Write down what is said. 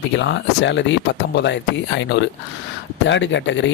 Salary 19,500. Third category.